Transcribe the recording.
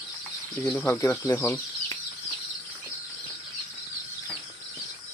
এইখিনি ভালকৈ ৰাখিলে হ'ল।